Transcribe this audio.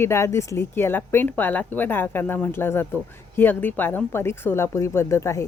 ही डाळ दिसली की याला पेंटपाला किंवा डाळ कांदा म्हटला जातो. ही अगदी पारंपरिक सोलापुरी पद्धत आहे.